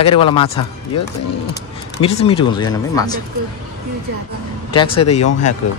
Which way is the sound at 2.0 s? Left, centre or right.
Centre.